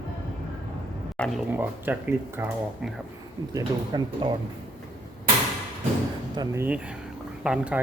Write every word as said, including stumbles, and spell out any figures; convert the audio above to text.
การลงออกจากลิฟต์ขาออกนะครับ จะดูขั้นตอน ตอนนี้ ร้านขาย